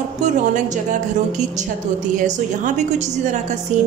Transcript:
और पुररौनक जगह घरों की छत होती है। सो यहाँ भी कुछ इसी तरह का सीन।